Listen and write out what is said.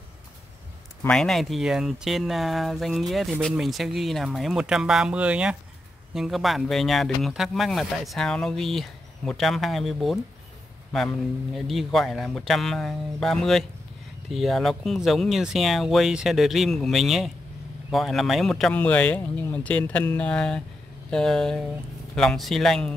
Máy này thì trên danh nghĩa thì bên mình sẽ ghi là máy 130 nhé. Nhưng các bạn về nhà đừng thắc mắc là tại sao nó ghi 124 mà mình đi gọi là 130. Thì nó cũng giống như xe Wave, xe Dream của mình ấy, gọi là máy 110 ấy, nhưng mà trên thân lòng xi lanh.